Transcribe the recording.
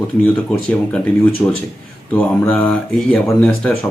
প্রতিনিয়ত করছি এবং কন্টিনিউ চলছে। তো আমরা এই অ্যাওয়ারনেসটা।